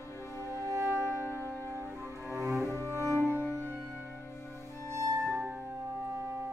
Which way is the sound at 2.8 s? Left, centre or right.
Right.